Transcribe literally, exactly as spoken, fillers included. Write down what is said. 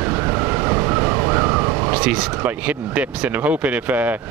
Just these like hidden dips, and I'm hoping if uh,